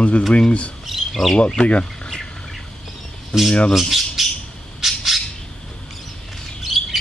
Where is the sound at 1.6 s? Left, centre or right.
Left.